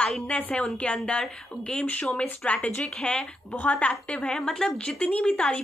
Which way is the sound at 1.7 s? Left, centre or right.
Left.